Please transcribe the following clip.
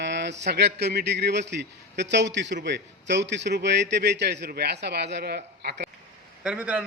सगळ्यात कमी डिग्री बसली तर 34 रुपये, 34 रुपये ते 42 रुपये असा बाजार 11. तर मित्रांनो.